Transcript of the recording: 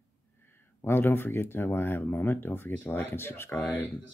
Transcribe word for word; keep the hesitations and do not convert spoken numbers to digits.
Well, don't forget to, while I have a moment, don't forget to like and subscribe.